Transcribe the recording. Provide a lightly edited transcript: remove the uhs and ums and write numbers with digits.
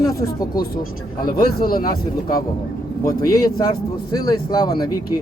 Нас у спокусу, але визволи нас від лукавого, бо Твоє є царство, сила і слава навіки.